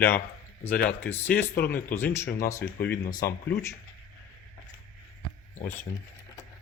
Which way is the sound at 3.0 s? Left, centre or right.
Left.